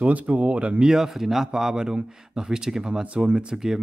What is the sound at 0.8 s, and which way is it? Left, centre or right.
Speech, centre.